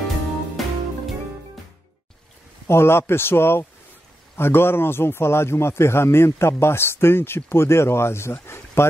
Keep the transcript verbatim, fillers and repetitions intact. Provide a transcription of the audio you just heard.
Olá pessoal, agora nós vamos falar de uma ferramenta bastante poderosa. Para